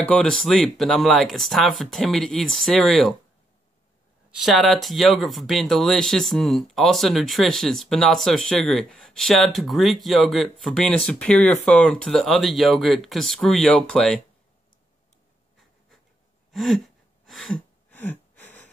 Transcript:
Go to sleep and I'm like, it's time for Timmy to eat cereal. Shout out to yogurt for being delicious and also nutritious, but not so sugary. Shout out to Greek yogurt for being a superior form to the other yogurt, cause screw Yoplait.